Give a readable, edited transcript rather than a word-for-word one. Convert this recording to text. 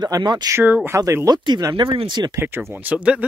I'm not sure how they looked even. I've never even seen a picture of one. So